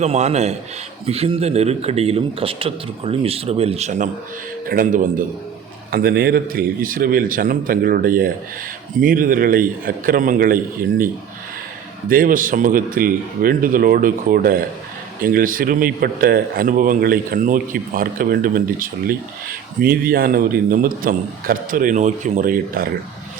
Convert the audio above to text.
விதமான மிகுந்த நெருக்கடியிலும் கஷ்டத்திற்குள்ளும் இஸ்ரவேல் ஜனம் கடந்து வந்தது. அந்த நேரத்தில் இஸ்ரவேல் ஜனம் தங்களுடைய மீறுதல்களை, அக்கிரமங்களை எண்ணி தேவ சமூகத்தில் வேண்டுதலோடு கூட எங்கள் சிறுமைப்பட்ட அனுபவங்களை கண்ணோக்கி பார்க்க வேண்டும் என்று சொல்லி மீதியானவரின் நிமித்தம் கர்த்தரை நோக்கி முறையிட்டார்கள்.